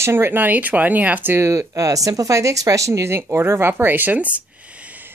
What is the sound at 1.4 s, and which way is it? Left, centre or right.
Speech, right.